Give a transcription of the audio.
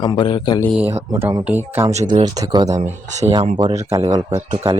আম্বরের কালি মোটামুটি কাম সিঁদুরের থেকেও দামি। সেই আম্বরের কালি অল্প একটু কালি।